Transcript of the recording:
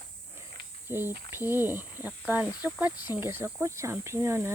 얘 잎이 약간 쑥같이 생겨서 꽃이 안 피면은.